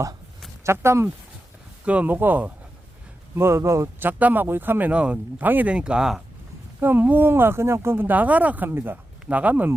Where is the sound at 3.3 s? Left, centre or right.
Right.